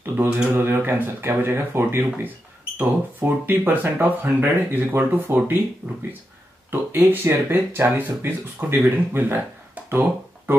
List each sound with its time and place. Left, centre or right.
0.0 s a sound: right
0.6 s speech: right
5.8 s speech: centre
6.7 s speech: right